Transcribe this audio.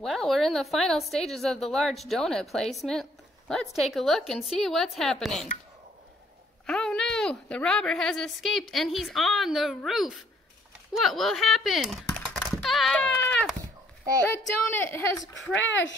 Well, we're in the final stages of the large donut placement. Let's take a look and see what's happening. Oh no, the robber has escaped and he's on the roof. What will happen? Ah! The donut has crashed.